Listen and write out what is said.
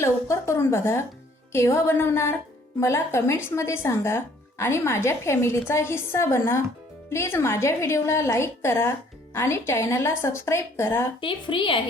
लवकर करून बघा. केव्हा बनवणार मला कमेंट्समध्ये सांगा आणि माझ्या फॅमिलीचा हिस्सा बना. प्लीज माझ्या व्हिडिओला लाईक करा आणि चॅनलला सबस्क्राईब करा. ते फ्री आहे.